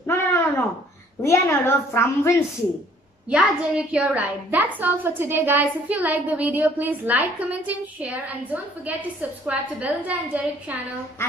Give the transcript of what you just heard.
No. Leonardo from Vinci. Yeah, Derek, you're right. That's all for today, guys. If you like the video, please like, comment and share. And don't forget to subscribe to Belinda and Derek channel.